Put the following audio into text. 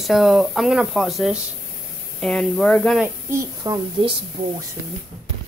So I'm gonna pause this, and we're gonna eat from this bowl soon.